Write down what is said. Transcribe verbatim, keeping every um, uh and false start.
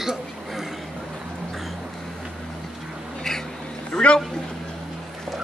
Here we go.